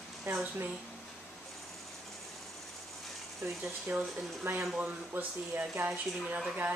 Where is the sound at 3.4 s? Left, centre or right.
Right.